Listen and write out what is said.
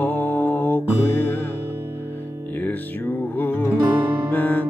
All clear. Yes, you were meant.